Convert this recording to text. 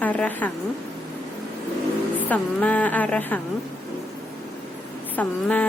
Arahaṃ sammā arahaṃ sammā.